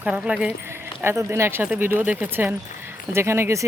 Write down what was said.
খারাপ লাগে। এতদিন একসাথে ভিডিও দেখেছেন, যেখানে গেছি।